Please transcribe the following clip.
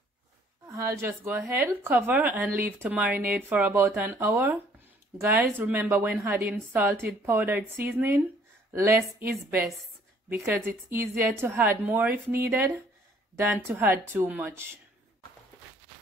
I'll just go ahead, cover and leave to marinate for about an hour. Guys, remember when adding salted powdered seasoning, less is best because it's easier to add more if needed than to add too much.